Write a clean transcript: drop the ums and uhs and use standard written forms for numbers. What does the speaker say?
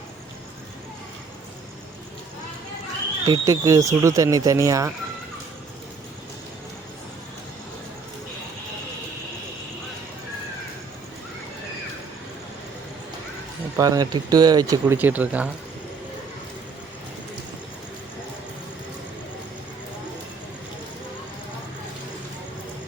டிட்டுக்கு சுடு தண்ணி தனியாக. பாருங்கள், டிட்டுவே வச்சு குடிச்சிட்ருக்கான்.